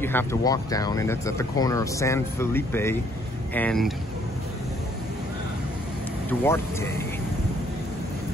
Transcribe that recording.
You have to walk down, and it's at the corner of San Felipe and Duarte.